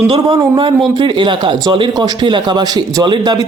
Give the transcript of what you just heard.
সুন্দরবন উন্নয়ন মন্ত্রীর এলাকা, জলের কষ্টে এলাকাবাসী। জলের দাবিতে।